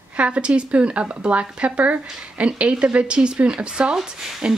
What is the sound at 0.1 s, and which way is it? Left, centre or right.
Speech, right.